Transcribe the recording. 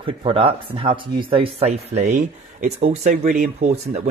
Liquid products and how to use those safely. It's also really important that when